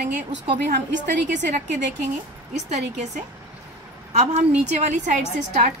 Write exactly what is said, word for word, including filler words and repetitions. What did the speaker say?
उसको भी हम इस तरीके से रख के देखेंगे, इस तरीके से। अब हम नीचे वाली साइड से स्टार्ट।